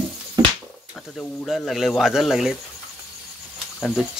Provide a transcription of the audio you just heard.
आता ते उडायला लागले, वाजायला लागलेत. आणि तो.